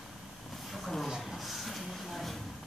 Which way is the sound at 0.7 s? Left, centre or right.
Centre.